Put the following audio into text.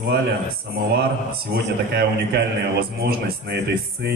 Фестиваля «Самовар». Сегодня такая уникальная возможность на этой сцене.